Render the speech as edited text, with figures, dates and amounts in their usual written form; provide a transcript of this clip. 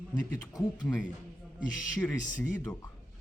Непідкупний і щирий свідок.